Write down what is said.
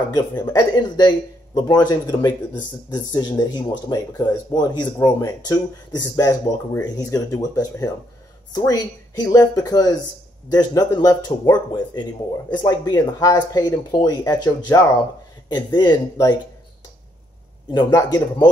Good for him. At the end of the day, LeBron James is going to make the decision that he wants to make because, one, he's a grown man. Two, this is his basketball career, and he's going to do what's best for him. Three, he left because there's nothing left to work with anymore. It's like being the highest paid employee at your job and then, like, not getting a promotion.